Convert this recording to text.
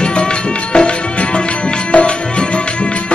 (no speech)